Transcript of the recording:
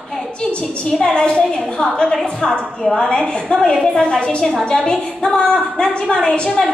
嘿，敬请期待来声援哈，阁给你插一桥按呢。那么也非常感谢现场嘉宾。那么咱这摆呢，小等。